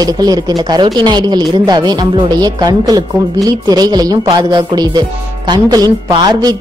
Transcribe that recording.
இருக்கு. இந்த கரோட்டினாய்டுகள் இருந்தாவே நம்மளுடைய கண்களுக்கும் விழித்திரைகளையும் பாதுகாக்கக்கூடியது. கண்களின் பார்வை